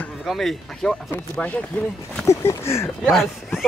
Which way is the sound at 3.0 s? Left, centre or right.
Centre.